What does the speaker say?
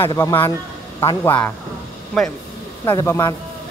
จะประมาณตันกว่า ไม่ น่าจะประมาณ